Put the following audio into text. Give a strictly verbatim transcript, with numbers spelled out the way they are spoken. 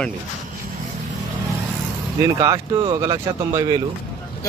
అండి. దీని కాస్ట్ ఒక లక్ష తొంభై వేలు.